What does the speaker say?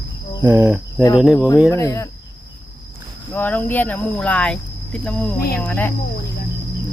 เออแต่เดี๋ยวนี้บ่มีแล้ว บ่โรงเรียนน่ะหมู่หลาย ติดน้ำหมู่หยังก็ได้ หมู่นี่ก็